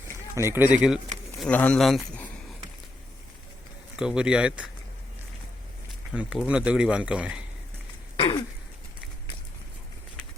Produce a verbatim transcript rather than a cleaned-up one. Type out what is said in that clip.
आणि इकडे देखील लहान लहान कबरी आहेत आणि पूर्ण दगडी बांधकाम आहे.